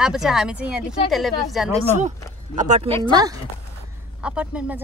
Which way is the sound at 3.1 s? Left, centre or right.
Centre.